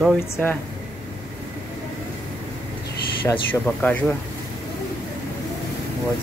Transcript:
Готовится. Сейчас еще покажу. Вот.